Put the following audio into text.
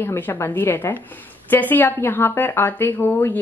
हमेशा बंद ही रहता है। जैसे ही आप यहाँ पर आते हो,